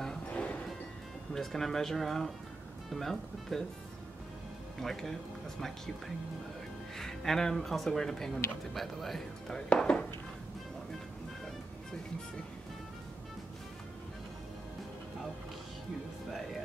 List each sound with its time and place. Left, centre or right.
0.3 s music: left
1.3 s speech: centre
4.7 s speech: centre
7.0 s speech: centre
9.8 s speech: centre